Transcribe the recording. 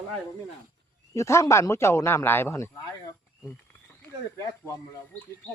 ไล่บ่มีน้ำ อยู่ทางบ้านหมู่เจ้าน้ำหลายบ่นี่ หลายครับ นี่จะแปะท่วมหมดแล้วผู้ติด